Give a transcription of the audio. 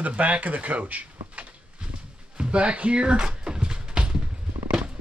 The back of the coach. Back here,